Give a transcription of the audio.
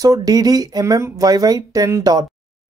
So DDMMYY 10 dot.